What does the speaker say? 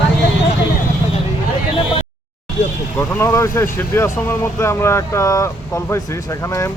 ঘটনা হয়েছে সিদ্ধি আশ্রমের মধ্যে আমরা একটা কল পাইছি, সেখানে।